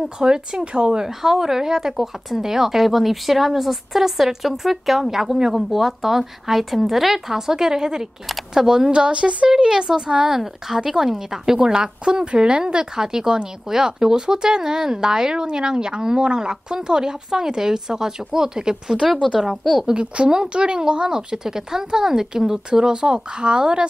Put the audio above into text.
걸친 겨울 하울을 해야 될 것 같은데요. 제가 이번 입시를 하면서 스트레스를 좀 풀 겸 야금야금 모았던 아이템들을 다 소개를 해드릴게요. 자, 먼저 시슬리에서 산 가디건입니다. 이건 라쿤 블렌드 가디건이고요. 이거 소재는 나일론이랑 양모랑 라쿤 털이 합성이 되어 있어가지고 되게 부들부들하고 여기 구멍 뚫린 거 하나 없이 되게 탄탄한 느낌도 들어서 가을에